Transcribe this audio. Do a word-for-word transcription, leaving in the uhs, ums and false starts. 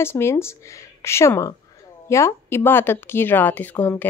Means क्षमा या इबादत की रात इसको हम कहते।